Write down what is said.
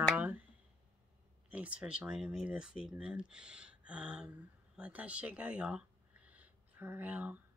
Thanks for joining me this evening. Let that shit go, y'all. For real.